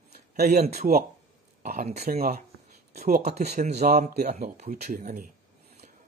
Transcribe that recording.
Hei hian thluak a han thleng a, thluaka thisen zam te a hnawh phui thin a ni.